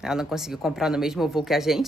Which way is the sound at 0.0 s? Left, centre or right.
Centre.